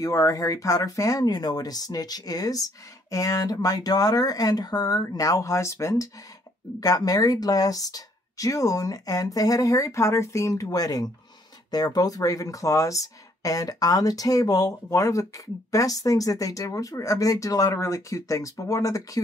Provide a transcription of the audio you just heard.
You are a Harry Potter fan, you know what a Snitch is. And my daughter and her now husband got married last June, and they had a Harry Potter themed wedding. They are both Ravenclaws. And on the table, one of the best things that they did was, I mean, they did a lot of really cute things, but one of the